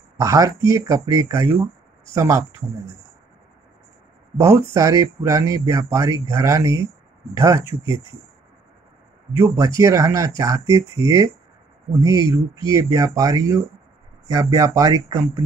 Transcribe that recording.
भारतीय कपड़े का युग समाप्त होने लगा। बहुत सारे पुराने व्यापारिक घराने ढह चुके थे। जो बचे रहना चाहते थे उन्हें यूरोपीय व्यापारियों या व्यापारिक कंपनी।